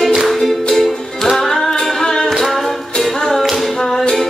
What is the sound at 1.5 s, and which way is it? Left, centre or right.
Singing, centre.